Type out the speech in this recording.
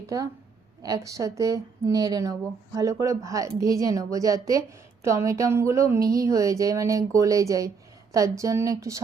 এটা একসাথে নেড়ে নেবো, ভালো করে ভেজে নেবো যাতে টমেটোগুলো মিহি হয়ে যায়, মানে গলে যায়। তার জন্য একটু।